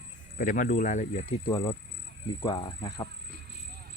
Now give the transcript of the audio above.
ก็เดี๋ยวมาดูรายละเอียดที่ตัวรถดีกว่านะครับ